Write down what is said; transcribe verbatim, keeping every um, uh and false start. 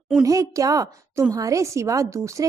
उन्हें क्या तुम्हारे सिवा दूसरे।